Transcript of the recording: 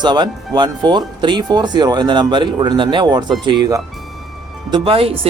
714340 എന്ന നമ്പറിൽ ഉടൻ തന്നെ വാട്സപ്പ് ചെയ്യുക. ദുബായ്.